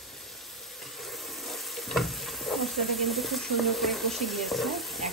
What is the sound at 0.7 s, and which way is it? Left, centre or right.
Frying, centre.